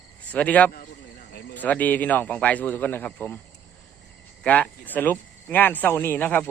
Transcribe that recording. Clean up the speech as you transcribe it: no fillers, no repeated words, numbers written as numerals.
สวัสดีครับ สวัสดีพี่น้องปองปายสู้ทุกคนนะครับผม กะสรุปงานเช้านี้นะครับ.